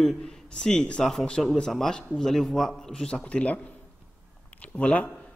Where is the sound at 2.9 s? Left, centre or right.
Centre.